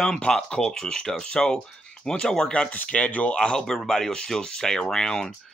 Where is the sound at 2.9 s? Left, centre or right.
Left.